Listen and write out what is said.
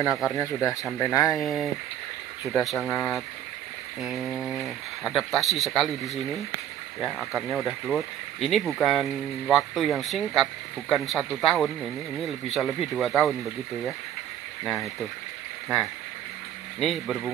Akarnya sudah sampai naik, sudah sangat adaptasi sekali di sini ya, akarnya udah keluar. Ini bukan waktu yang singkat, bukan 1 tahun, ini bisa lebih 2 tahun begitu ya. Nah itu. Nah, ini berbunga.